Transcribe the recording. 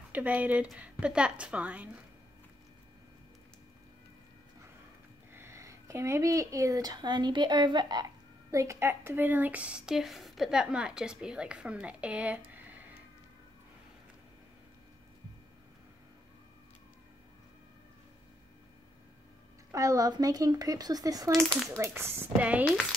Activated, but that's fine. Okay, maybe it is a tiny bit over, like activated, like stiff, but that might just be like from the air. I love making poops with this slime because it like stays.